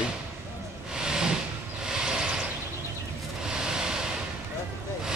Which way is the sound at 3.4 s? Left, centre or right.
Centre.